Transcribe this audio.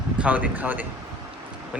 खाऊ दे, खाऊ दे. पण.